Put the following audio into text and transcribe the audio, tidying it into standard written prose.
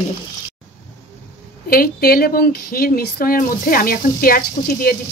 এই তেল এবং ঘির মিশ্রণের মধ্যে আমি এখন পেঁয়াজ কুচি দিয়ে দিচ্ছি।